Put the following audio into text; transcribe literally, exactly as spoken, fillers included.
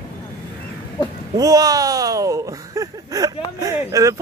Wow!